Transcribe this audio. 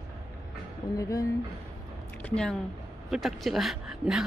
오늘은 그냥 뿔딱지가.